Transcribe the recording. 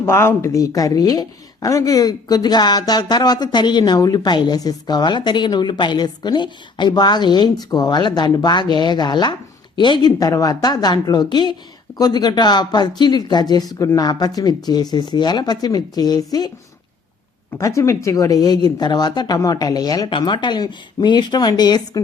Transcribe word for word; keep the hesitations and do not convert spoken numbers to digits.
బాగుంటుంది ఈ కర్రీ. అలాగే కొద్దిగా తర్వాత తరిగిన ఉల్లిపాయలు వేసేసుకోవాలి. తరిగిన ఉల్లిపాయలు వేసుకొని అవి బాగా వేయించుకోవాలి. దాన్ని బాగా వేగాల. వేగిన తర్వాత దాంట్లోకి కొద్దిగా చీలికగా చేసుకున్న పచ్చిమిర్చి వేసేసేయాలి. పచ్చిమిర్చి వేసి పచ్చిమిర్చి కూడా వేగిన తర్వాత టమోటాలు వేయాలి. టమోటాలు మీ ఇష్టం అండి, వేసుకుంటే.